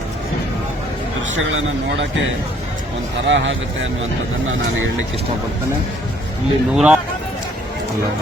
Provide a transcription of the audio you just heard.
ದೃಶ್ಯಗಳನ್ನು ನೋಡೋಕ್ಕೆ ಒಂಥರ ಆಗುತ್ತೆ ಅನ್ನುವಂಥದ್ದನ್ನು ನಾನು ಹೇಳಲಿಕ್ಕೆ ಇಷ್ಟಪಡ್ತೇನೆ. ಇಲ್ಲಿ ನೂರಾ.